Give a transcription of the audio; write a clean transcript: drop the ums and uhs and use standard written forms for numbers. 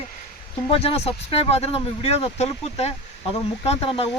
ತುಂಬ ಜನ ಸಬ್ಸ್ಕ್ರೈಬ್ ಆದರೆ ನಮ್ಮ ವಿಡಿಯೋನ ತಲುಪುತ್ತೆ. ಅದರ ಮುಖಾಂತರ ನಾವು.